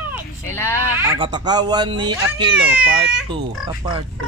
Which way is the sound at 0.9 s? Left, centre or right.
Centre.